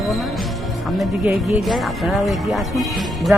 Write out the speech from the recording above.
না, সামনের দিকে এগিয়ে যায়, আপনারাও এগিয়ে আসুন।